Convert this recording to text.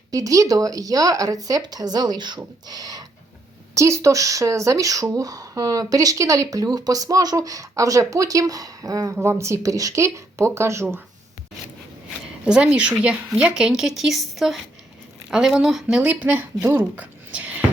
Під відео я рецепт залишу. Тісто ж замішу, пиріжки наліплю, посмажу, а вже потім вам ці пиріжки покажу. Замішу я м'якеньке тісто, але воно не липне до рук.